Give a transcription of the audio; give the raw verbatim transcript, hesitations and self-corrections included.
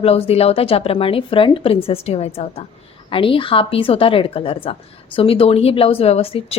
Blouse दिला होता, ज्याप्रमाणे फ्रंट प्रिन्सेस ठेवायचा होता आणि हा पीस होता रेड कलरचा. सो मी दोन्ही ब्लाऊज व्यवस्थित.